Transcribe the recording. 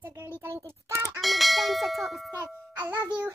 Girly Talented Sky. I'm done, so talk myself. I love you.